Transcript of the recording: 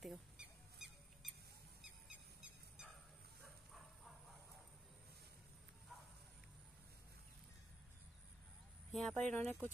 हो। यहाँ पर इन्होंने कुछ।